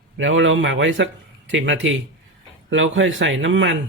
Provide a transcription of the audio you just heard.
แล้วเราหมักไว้สัก10 นาที เราค่อยใส่น้ำมัน